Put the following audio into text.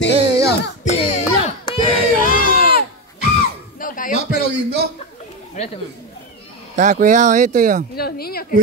Tío, tío, tío. No cayó. No, pero guindó. Está cuidado ahí, tío. Los niños que.